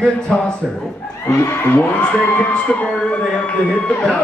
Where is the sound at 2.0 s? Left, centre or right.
Left.